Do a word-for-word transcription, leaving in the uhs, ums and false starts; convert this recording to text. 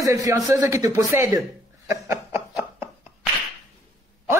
Influenceuses qui te possèdent. On